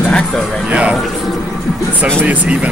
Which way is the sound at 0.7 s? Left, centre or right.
Centre.